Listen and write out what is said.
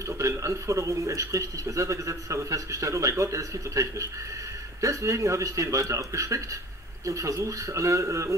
Ob er den Anforderungen entspricht, die ich mir selber gesetzt habe, festgestellt, oh mein Gott, er ist viel zu technisch. Deswegen habe ich den weiter abgespeckt und versucht, alle